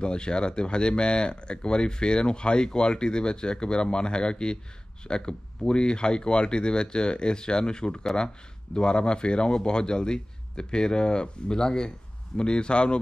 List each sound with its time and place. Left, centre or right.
0.0 s speech: left